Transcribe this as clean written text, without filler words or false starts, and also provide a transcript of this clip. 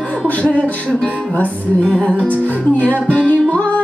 Ушедшим во след, не понимая.